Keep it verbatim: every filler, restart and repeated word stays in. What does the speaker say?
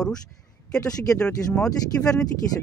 και το συγκεντρωτισμό της κυβερνητικής.